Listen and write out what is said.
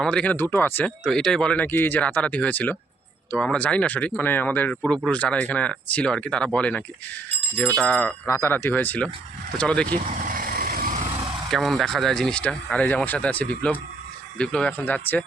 আমাদের এখানে দুটো আছে, তো এটাই বলে নাকি যে রাতারাতি হয়েছিল। তো আমরা জানি না সঠিক, মানে আমাদের পূর্বপুরুষ যারা এখানে ছিল আর কি, তারা বলে নাকি যে ওটা রাতারাতি হয়েছিল। তো চলো দেখি কেমন দেখা যায় জিনিসটা। আর এই যে আমার সাথে আছে বিপ্লব, বিপ্লব এখন যাচ্ছে।